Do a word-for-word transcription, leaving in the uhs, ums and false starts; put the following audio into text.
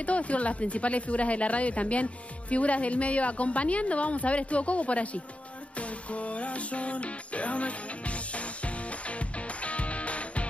Todo, estuvieron las principales figuras de la radio y también figuras del medio acompañando. Vamos a ver, estuvo Coco por allí. Corazón, déjame.